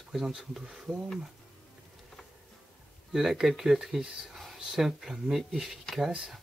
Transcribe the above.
Se présente sous deux formes. La calculatrice simple mais efficace.